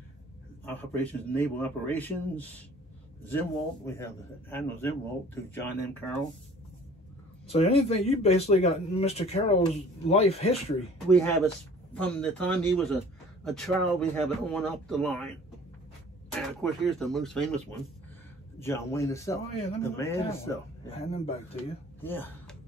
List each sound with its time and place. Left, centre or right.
0.7 s a man's voice: centre
7.4 s speech: centre
11.1 s a man's voice: centre
16.3 s a man's voice: centre